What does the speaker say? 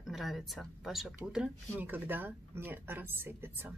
Нравится. Ваша пудра никогда не рассыпется.